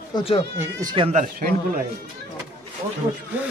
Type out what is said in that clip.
अच्छा। इसके अंदर स्विमिंग पूल है।